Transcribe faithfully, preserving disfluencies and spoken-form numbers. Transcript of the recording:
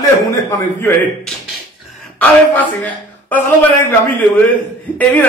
Le hun ne ma me vi e. Ave fasi me. Ọsọ ló bá yẹn gbà mí lè wé. Èmi.